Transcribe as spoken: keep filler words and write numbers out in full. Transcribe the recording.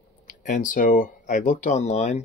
And so I looked online.